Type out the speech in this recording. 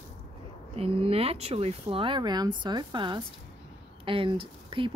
They naturally fly around so fast, and people